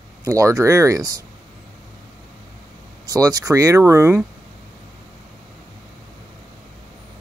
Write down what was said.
Larger areas. So let's create a room.